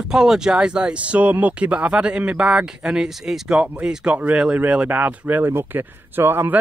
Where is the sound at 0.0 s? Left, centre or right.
Centre.